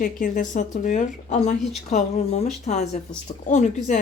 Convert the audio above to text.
Şekilde satılıyor ama hiç kavrulmamış taze fıstık. Onu güzel.